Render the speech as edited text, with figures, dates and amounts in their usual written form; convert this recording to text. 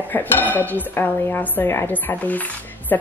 I prepped these veggies earlier, so I just had these